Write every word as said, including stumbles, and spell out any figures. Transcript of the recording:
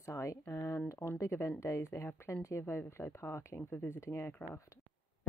Site, and on big event days they have plenty of overflow parking for visiting aircraft.